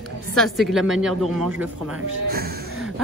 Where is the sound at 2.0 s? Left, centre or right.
Right.